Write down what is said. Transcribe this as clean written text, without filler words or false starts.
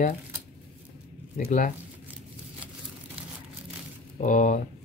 निकला और।